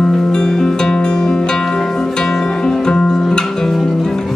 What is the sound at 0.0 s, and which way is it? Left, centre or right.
Music, centre.